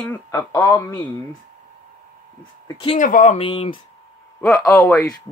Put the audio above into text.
King of all memes, the king of all memes will always